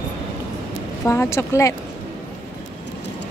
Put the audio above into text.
Wow, chocolate.